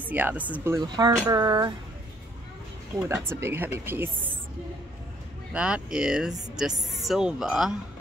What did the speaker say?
Yeah, this is Blue Harbor. Oh, that's a big heavy piece. That is DaSilva.